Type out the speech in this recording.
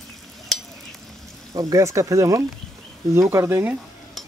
अब गैस का फ्लेम हम लो कर देंगे।